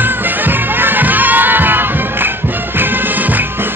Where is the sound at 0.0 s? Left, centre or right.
Right.